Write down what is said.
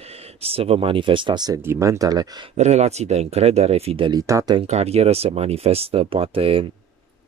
Să vă manifestați sentimentele, relații de încredere, fidelitate, în carieră se manifestă poate.